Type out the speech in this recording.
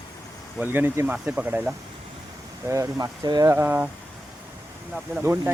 वल्गणीचे मासे पकडायला. तर मागच्या आपल्याला दोन.